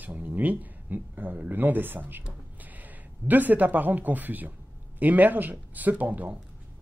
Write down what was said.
De minuit, Le nom des singes. De cette apparente confusion émerge cependant